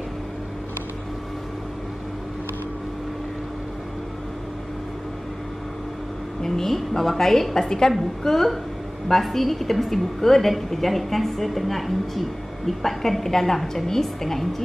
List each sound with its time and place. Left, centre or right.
6.4 s a woman's voice: centre